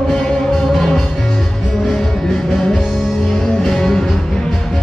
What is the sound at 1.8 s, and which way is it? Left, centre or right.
Music, centre.